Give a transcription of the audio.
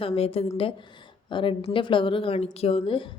സമയത്ത് ഇതിന്റെ റെഡിന്റെ ഫ്ലവർ കാണിക്കുമോയെന്ന്.